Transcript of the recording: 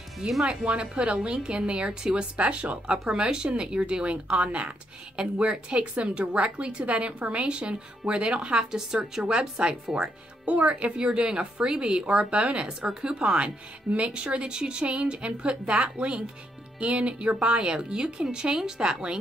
You might want to put a link in there to a special, a promotion that you're doing on that, and where it takes them directly to that information where they don't have to search your website for it. Or if you're doing a freebie or a bonus or coupon, make sure that you change and put that link in your bio. You can change that link.